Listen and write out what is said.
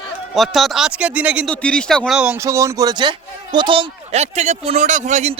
অর্থাৎ আজকের দিনে কিন্তু 30টা ঘোড়া অংশগ্রহণ করেছে। প্রথম 1 থেকে 15টা ঘোড়া কিন্তু।